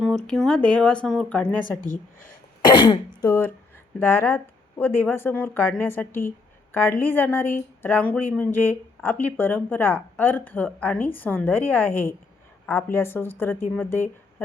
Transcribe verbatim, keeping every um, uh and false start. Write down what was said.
किंवा देवासमोर काढण्यासाठी. तर दारात व देवासमोर काढण्यासाठी काढली जाणारी रांगोळी म्हणजे आपली परंपरा, अर्थ आणि सौंदर्य आहे. आपल्या संस्कृतीमध्ये.